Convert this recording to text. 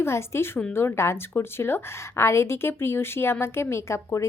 ভাস্তি সুন্দর ডান্স করছিল। আর এদিকে প্রিয়সী আমাকে মেকআপ করে।